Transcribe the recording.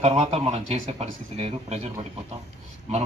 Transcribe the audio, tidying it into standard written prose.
తర్వాత మనం చేసే పరిస్థితి లేదు, ప్రెషర్ పడిపోతాం మనం.